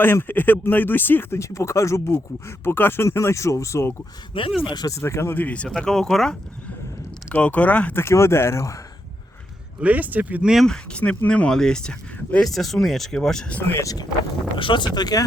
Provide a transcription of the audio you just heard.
Найду сік, тоді покажу букву. Поки що не знайшов соку. Ну я не знаю, що це таке, ну дивіться, така кора, таке дерево. Листя під ним, якісь нема листя. Листя сунички, бачите, сунички. А що це таке?